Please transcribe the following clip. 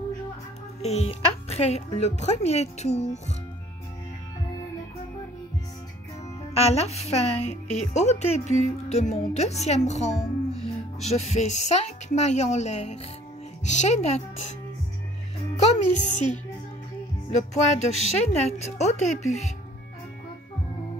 Et après le premier tour, à la fin et au début de mon deuxième rang, je fais 5 mailles en l'air, chaînette, comme ici, le point de chaînette au début.